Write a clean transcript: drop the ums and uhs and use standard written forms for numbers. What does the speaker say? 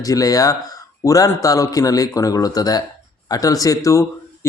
ಜಿಲ್ಲೆಯ ಉರಾನ್ ತಾಲೂಕಿನಲ್ಲಿ ಕೊನೆಗೊಳ್ಳುತ್ತದೆ. ಅಟಲ್ ಸೇತು.